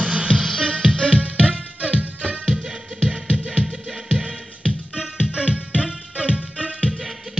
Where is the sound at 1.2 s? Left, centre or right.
Right.